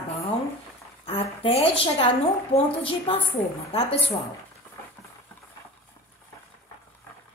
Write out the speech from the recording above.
Bom, até chegar num ponto de ir pra forma, tá, pessoal?